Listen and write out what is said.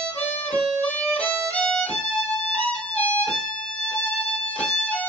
(no speech)